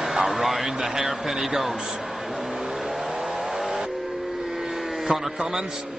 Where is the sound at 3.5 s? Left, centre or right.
Centre.